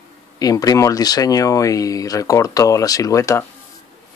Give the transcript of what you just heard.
Imprimo el diseño y recorto la silueta.